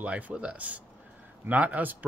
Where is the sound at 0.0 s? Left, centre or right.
Right.